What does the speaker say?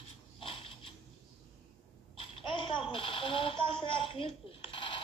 Eita, vou tomar um café aqui, pô.